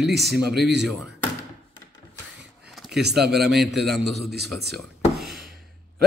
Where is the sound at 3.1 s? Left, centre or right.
Centre.